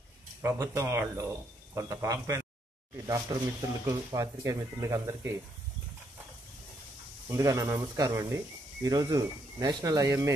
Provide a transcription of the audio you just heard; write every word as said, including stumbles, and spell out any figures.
ప్రభుత్వం వాళ్ళు కొంత కాంపెన్ డాక్టర్ మిత్రులకు, పాత్రికేయ మిత్రులకు అందరికీ ముందుగా నా నమస్కారం అండి. ఈరోజు నేషనల్ ఐఎంఏ.